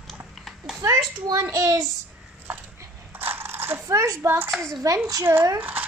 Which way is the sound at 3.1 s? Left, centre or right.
Right.